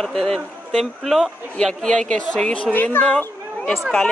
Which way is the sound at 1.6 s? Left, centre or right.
Centre.